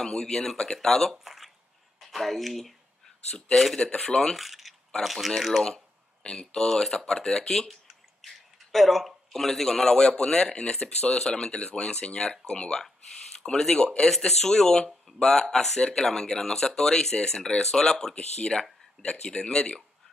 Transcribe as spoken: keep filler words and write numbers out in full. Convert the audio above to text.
Muy bien empaquetado. Traí su tape de teflón para ponerlo en toda esta parte de aquí. Pero, como les digo, no la voy a poner en este episodio, solamente les voy a enseñar cómo va. Como les digo, este swivel va a hacer que la manguera no se atore y se desenrede sola porque gira de aquí de en medio.